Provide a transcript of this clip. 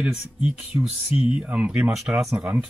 Des EQC am Bremer Straßenrand.